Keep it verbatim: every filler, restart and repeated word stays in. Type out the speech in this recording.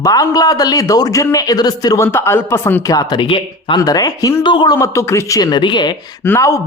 ಬಾಂಗ್ಲಾದಲ್ಲಿ ದೌರ್ಜನ್ಯ ಎದುರಿಸ್ತಿರುವಂತ ಅಲ್ಪಸಂಖ್ಯಾತರಿಗೆ, ಅಂದರೆ ಹಿಂದೂಗಳು ಮತ್ತು ಕ್ರಿಶ್ಚಿಯನ್ನರಿಗೆ ನಾವು.